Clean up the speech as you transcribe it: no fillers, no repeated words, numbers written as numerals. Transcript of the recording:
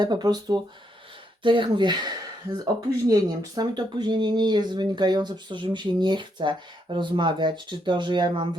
Po prostu, tak jak mówię, z opóźnieniem. Czasami to opóźnienie nie jest wynikające przez to, że mi się nie chce rozmawiać, czy to, że ja mam